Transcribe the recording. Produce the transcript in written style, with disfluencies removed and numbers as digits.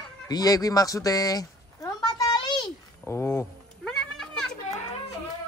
Piye kuwi maksude? Lompat tali. Oh. Mana mana mana.